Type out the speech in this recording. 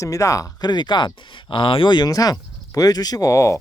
그러니까 요 영상 보여주시고.